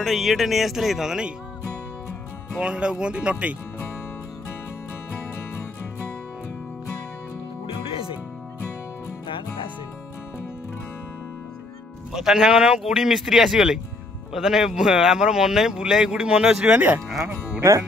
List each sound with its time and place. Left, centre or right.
0.0 s speech: centre
2.6 s speech: centre
12.1 s speech: centre
16.7 s speech: right
17.6 s speech: right